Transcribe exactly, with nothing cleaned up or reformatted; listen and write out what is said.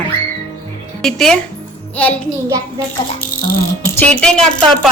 ಐತಿ. ಎಲ್ಲಿ ನಿಂಗೆ ಯಾಕ್ ಬೇಕಲ್ಲ? ಚೀಟಿಂಗ್ ಆಗ್ತಾಳಪ್ಪ.